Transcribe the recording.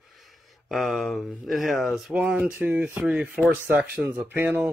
It has 1, 2, 3, 4 sections of panel.